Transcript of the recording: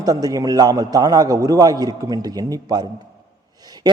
தந்தையும் இல்லாமல் தானாக உருவாகி இருக்கும் என்று எண்ணி பாருங்கள்.